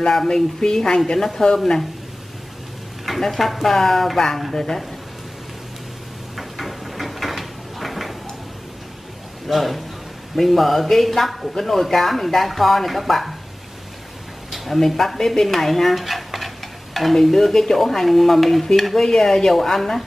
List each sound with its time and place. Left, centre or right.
0.1 s a woman's voice: centre
3.2 s stir: centre
3.6 s a woman's voice: centre
4.4 s stir: centre
6.3 s a sound: centre
9.5 s stir: centre
14.5 s speech: centre
15.1 s stir: centre
19.0 s a woman's voice: centre